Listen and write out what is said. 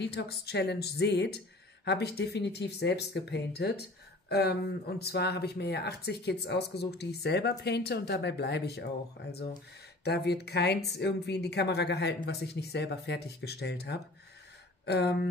Detox Challenge seht, habe ich definitiv selbst gepaintet. Und zwar habe ich mir ja 80 Kits ausgesucht, die ich selber painte und dabei bleibe ich auch. Also da wird keins irgendwie in die Kamera gehalten, was ich nicht selber fertiggestellt habe.